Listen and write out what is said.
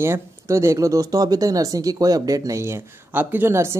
है। तो देख लो दोस्तों, अभी तक नर्सिंग की कोई अपडेट नहीं है। आपकी जो नर्सिंग।